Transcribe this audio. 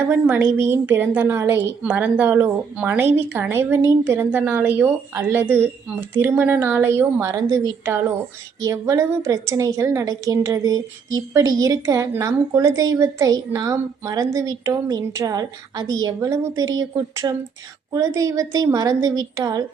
கணவன் மனைவியின் பிறந்த நாளை மறந்தாலோ, மனைவி கணவனின் பிறந்த நாளையோ அல்லது திருமண நாளையோ மறந்து விட்டாலோ எவ்வளவு பிரச்சனைகள் நடக்கின்றது. இப்படி இருக்க நம் குலதெய்வத்தை நாம் மறந்துவிட்டோம் என்றால் அது எவ்வளவு பெரிய குற்றம். குலதெய்வத்தை மறந்துவிட்டால்.